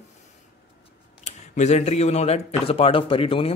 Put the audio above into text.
Mesentery, you know that it is a part of peritoneum.